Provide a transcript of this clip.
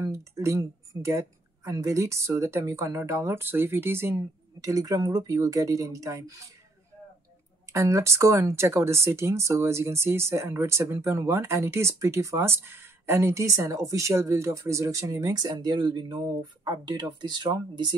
Link get invalid, so that time you cannot download. So if it is in Telegram group, you will get it anytime. And let's go and check out the settings. So as you can see, it's Android 7.1, and it is pretty fast, and it is an official build of ResurrectionMix, and there will be no update of this ROM. This